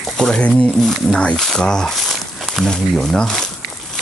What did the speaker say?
ここら辺にないか。ないよな。